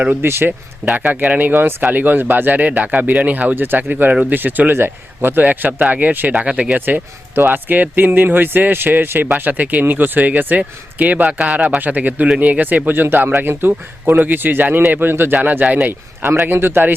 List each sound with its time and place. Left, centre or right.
0.2 s a man's voice: right
0.9 s speech: right
6.7 s a man's voice: right
15.6 s speech: right
15.9 s a man's voice: right